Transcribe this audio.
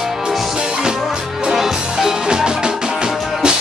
Señor.